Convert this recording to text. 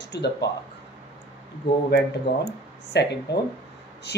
To the park. Go, went, gone, second tone. She